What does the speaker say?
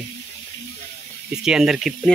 इसके अंदर कितने।